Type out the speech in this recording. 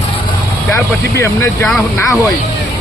ત્યાર પછી બી એમને જાણ ના હોય.